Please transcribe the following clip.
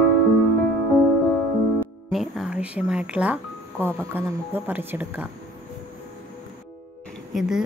ഇനി ആവശ്യമായിട്ടുള്ള കോവക്ക നമുക്ക് പറിച്ചെടുക്കാം. ഇത്